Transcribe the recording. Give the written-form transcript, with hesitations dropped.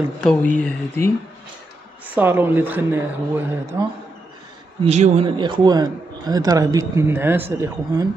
الضوء هي هادي. الصالون اللي دخلناه هو هذا. نجيو هنا الاخوان، هذا راه بيت النعاس الاخوان.